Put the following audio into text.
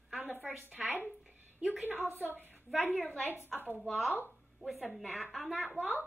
On the first time. You can also run your legs up a wall with a mat on that wall.